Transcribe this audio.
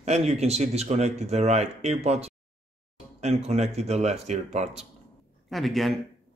And you can see disconnected the right earpod and connected the left earpod. And again,